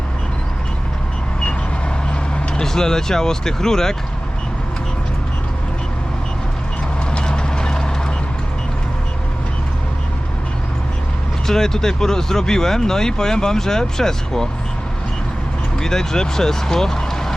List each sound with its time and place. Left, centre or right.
2.6 s speech: centre
7.2 s vehicle: left
11.4 s speech: centre
15.8 s speech: centre